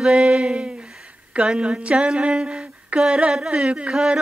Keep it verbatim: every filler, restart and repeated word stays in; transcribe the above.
वे कंचन करत खरो।